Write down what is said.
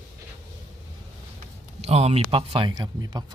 อ๋อมีปลั๊กไฟครับ มีปลั๊กไฟ